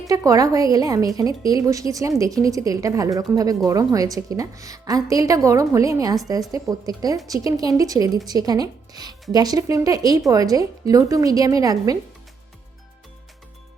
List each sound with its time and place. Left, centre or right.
0.1 s a woman's voice: centre